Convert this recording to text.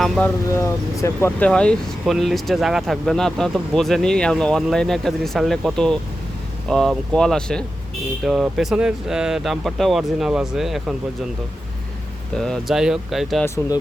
Number save করতে হয়, phone লিস্টে জায়গা থাকবে না। আপনারা তো বোঝেনি অনলাইনে একটা জিনিস ছাড়লে কত কল আসে। তো পেছনের ডাম্পারটাও অরিজিনাল আছে এখন পর্যন্ত। তো যাই হোক, গাড়িটা সুন্দর।